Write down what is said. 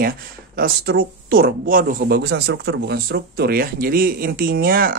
Ya, struktur, waduh kebagusan struktur bukan struktur ya. Jadi intinya